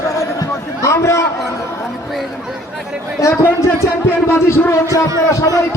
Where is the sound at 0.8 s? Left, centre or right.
Left.